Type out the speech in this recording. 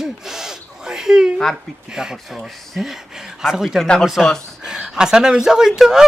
Harpic কিতা করছস? Harpic কিতা করছস? হাছা না মিছা কইতাম?